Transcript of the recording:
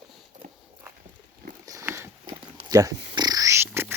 Gel.